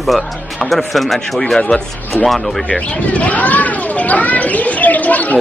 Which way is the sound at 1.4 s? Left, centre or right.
Centre.